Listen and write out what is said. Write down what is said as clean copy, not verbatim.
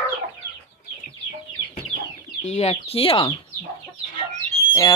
E aqui, ó, é